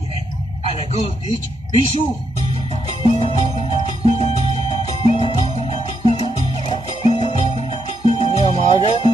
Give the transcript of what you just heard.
على قولتك بنشوف. हम आ गए।